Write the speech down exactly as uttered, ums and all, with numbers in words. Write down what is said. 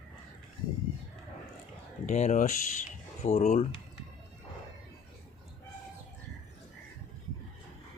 ঢেঁড়স, ফুরুল।